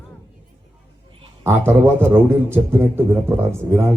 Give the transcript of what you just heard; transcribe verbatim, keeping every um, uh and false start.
ఆ తర్వాత రౌడీలు చెప్పినట్టు వినపడాల్సి వినాల్సి.